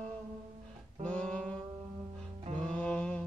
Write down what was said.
La.